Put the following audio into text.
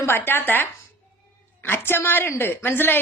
പറ്റാത്ത അച്ഛന്മാരുണ്ട്. മനസ്സിലായി?